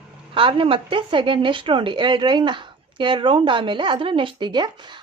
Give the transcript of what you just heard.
ಆರನೇ ಮತ್ತೆ second next round ಎರಡು ರೌಂಡ್ ಆದಮೇಲೆ ಅದರ ನೆಕ್ಸ್ಟಿಗೆ.